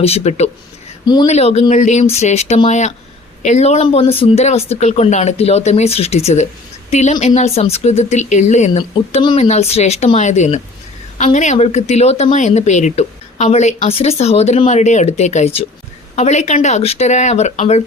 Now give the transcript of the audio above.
ആവശ്യപ്പെട്ടു. മൂന്ന് ലോകങ്ങളുടെയും ശ്രേഷ്ഠമായ എള്ളോളം പോന്ന സുന്ദര വസ്തുക്കൾ കൊണ്ടാണ് തിലോത്തമയെ സൃഷ്ടിച്ചത്. തിലം എന്നാൽ സംസ്കൃതത്തിൽ എള്ള് എന്നും ഉത്തമം എന്നാൽ ശ്രേഷ്ഠമായത് എന്നും. അങ്ങനെ അവൾക്ക് തിലോത്തമ എന്ന് പേരിട്ടു. അവളെ അസുര സഹോദരന്മാരുടെ അടുത്തേക്ക് അയച്ചു. അവളെ കണ്ട് ആകൃഷ്ടരായ അവർ അവൾ